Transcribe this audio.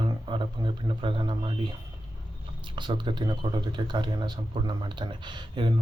ಅವರಪ್ಪಂಗೆ ಪಿಂಡ ಪ್ರದಾನ ಮಾಡಿ ಸದ್ಗತಿನ ಕೊಡೋದಕ್ಕೆ ಕಾರ್ಯನ ಸಂಪೂರ್ಣ ಮಾಡ್ತಾನೆ. ಇದನ್ನು.